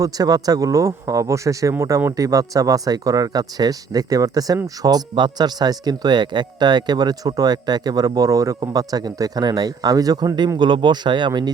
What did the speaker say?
হচ্ছে বাচ্চাগুলো। অবশেষে মোটামুটি বাচ্চা বাছাই করার কাজ শেষ। দেখতে পারতেছেন সব বাচ্চার সাইজ কিন্তু এক, একটা একেবারে ছোট, একটা একেবারে বড়, ওইরকম বাচ্চা কিন্তু এখানে নাই। আমি যখন ডিমগুলো বসাই আমি